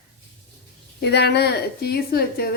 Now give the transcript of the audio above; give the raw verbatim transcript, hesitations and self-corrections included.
ഇതാണ് ചീസ് വെച്ചത്.